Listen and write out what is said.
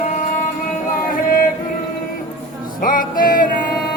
Waheguru Satnam.